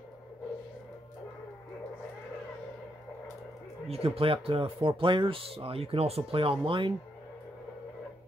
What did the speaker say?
You can play up to 4 players. You can also play online.